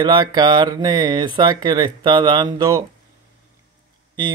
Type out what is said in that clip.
La carne esa que le está dando.